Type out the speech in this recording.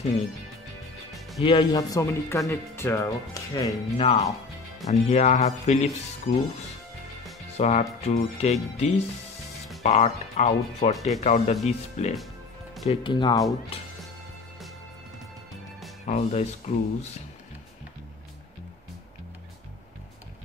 Thing. Here you have so many connector. Okay, now, and here I have Phillips screws, so I have to take this part out for take out the display. Taking out all the screws.